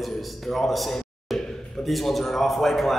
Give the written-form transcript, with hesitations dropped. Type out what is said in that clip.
Blazers. They're all the same, but these ones are an off-white collab.